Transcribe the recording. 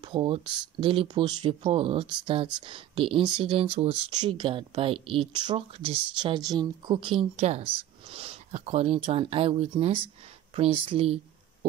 Daily Post reports that the incident was triggered by a truck discharging cooking gas. According to an eyewitness, Princely.